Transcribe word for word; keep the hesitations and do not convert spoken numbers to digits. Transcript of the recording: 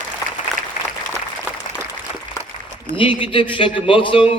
Nigdy przed mocą.